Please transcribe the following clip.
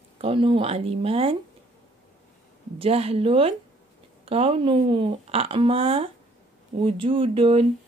Kaunuhu aliman jahlun, kaunuhu a'ma wujudun.